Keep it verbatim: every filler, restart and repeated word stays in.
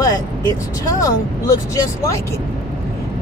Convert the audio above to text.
But its tongue looks just like it.